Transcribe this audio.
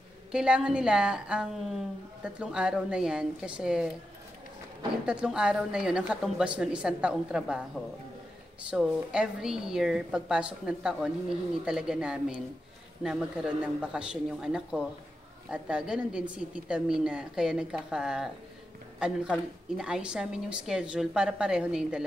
Kailangan nila ang 3 araw na yan kasi yung 3 araw na yun, ang katumbas nun isang taong trabaho. So, every year, pagpasok ng taon, hinihingi talaga namin na magkaroon ng bakasyon yung anak ko. At ganun din si Tita Mina, kaya inaayos namin yung schedule para pareho na yung dalawa.